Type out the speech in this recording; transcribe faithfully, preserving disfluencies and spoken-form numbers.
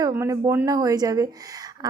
মানে বন্যা হয়ে যাবে।